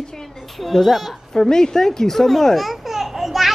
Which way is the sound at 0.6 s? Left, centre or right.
Centre.